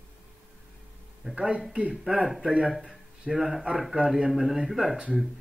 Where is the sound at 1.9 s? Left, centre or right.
Centre.